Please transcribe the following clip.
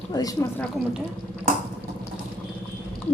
ಅದಿಷ್ಟು ಮೊಸ್ರು ಹಾಕೊಂಬಿಟ್ಟೆ.